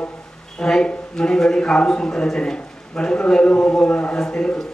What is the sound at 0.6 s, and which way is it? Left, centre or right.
A man's voice, centre.